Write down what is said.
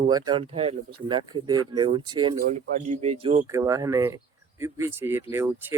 વાતાવરણ થાય એટલે પછી નાખી દે, એટલે એવું છે. ને ઓલી પાડી બે જો કે વાહને ઊભી છે, એટલે એવું છે.